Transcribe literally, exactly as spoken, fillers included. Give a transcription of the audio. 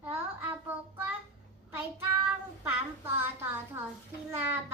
แล้วอาโปก็ไปตั้งปั๊มปตทที่หน้า